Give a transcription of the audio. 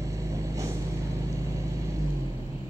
(no speech)